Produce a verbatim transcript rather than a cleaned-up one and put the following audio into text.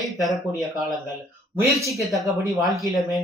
பெறக்கூடிய காலங்கள். முயற்சிக்கு தக்கபடி வாழ்க்கையில.